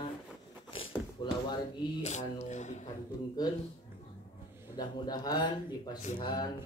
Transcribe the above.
Kulawargi anu dikantunkeun mudah-mudahan dipasihan.